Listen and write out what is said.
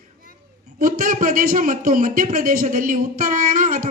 ಉತ್ತರ ಪ್ರದೇಶ ಮತ್ತು ಮಧ್ಯಪ್ರದೇಶದಲ್ಲಿ ಉತ್ತರಾಯಣ ಅಥವಾ.